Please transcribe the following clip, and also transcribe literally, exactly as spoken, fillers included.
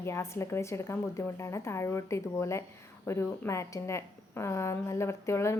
ഗ്യാസിലൊക്കെ വെച്ചെടുക്കാൻ ബുദ്ധിമുട്ടാണ്. താഴോട്ട് ഇതുപോലെ ഒരു മാറ്റിന്റെ, നല്ല വൃത്തിയുള്ളൊരു.